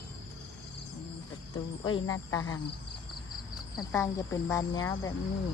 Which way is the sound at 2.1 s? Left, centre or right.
Centre.